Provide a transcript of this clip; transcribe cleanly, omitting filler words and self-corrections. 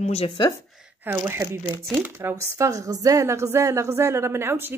المجفف. ها هو حبيباتي، راه وصفه غزاله غزاله غزاله، راه ما نعاودش.